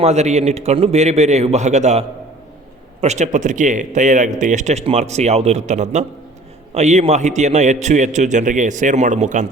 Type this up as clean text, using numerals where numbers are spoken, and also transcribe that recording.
ಮಾದರಿಯನ್ನಿಟ್ಕೊಂಡು ಬೇರೆ ಬೇರೆ ವಿಭಾಗದ ಪ್ರಶ್ನೆ ಪತ್ರಿಕೆ ತಯಾರಾಗಿರುತ್ತೆ. ಎಷ್ಟೆಷ್ಟು ಮಾರ್ಕ್ಸ್ ಯಾವುದು ಇರುತ್ತೆ ಅನ್ನೋದನ್ನ ಈ ಮಾಹಿತಿಯನ್ನು ಹೆಚ್ಚು ಹೆಚ್ಚು ಜನರಿಗೆ ಶೇರ್ ಮಾಡೋ ಮುಖಾಂತರ.